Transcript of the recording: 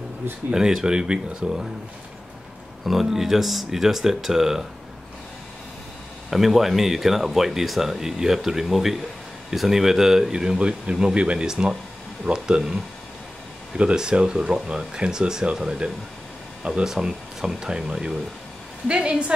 Risky. And then it's very weak also. No, it just that. I mean, what I mean, you cannot avoid this. You have to remove it. It's only whether you remove it when it's not rotten, because the cells will rot. Cancer cells are like that. After some time, it will. Then inside.